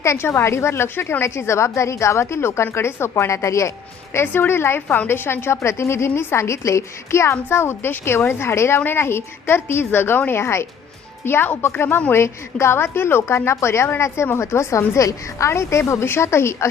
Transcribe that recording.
त्यांच्या वाढीवर लक्ष ठेवण्याची जबाबदारी गावातील लोकांकडे सोपवण्यात आली आहे. एसयूडी लाईफ फाउंडेशनच्या प्रतिनिधींनी सांगितले की आमचा उद्देश केवळ झाडे लावणे नाही, तर ती जगवणे आहे. या उपक्रमामुळे गावातील लोकांना पर्यावरणाचे महत्त्व समजेल आणि ते भविष्यातही.